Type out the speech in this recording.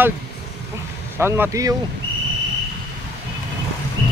San Mateo.